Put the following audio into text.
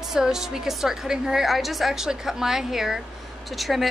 So we could start cutting her hair. I just actually cut my hair to trim it.